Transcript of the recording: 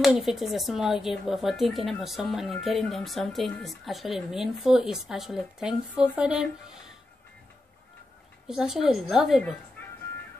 Even if it is a small gift, but for thinking about someone and getting them something is actually meaningful, is actually thankful for them, it's actually lovable.